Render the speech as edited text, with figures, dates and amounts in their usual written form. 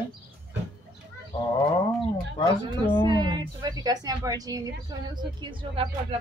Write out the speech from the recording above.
Ó, quase pronto. Certo. Vai ficar sem a bordinha ali porque o Nilson quis jogar pra